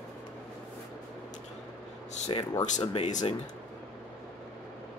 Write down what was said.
This fan works amazing.